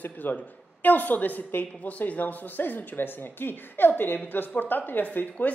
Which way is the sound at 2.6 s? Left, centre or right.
Left.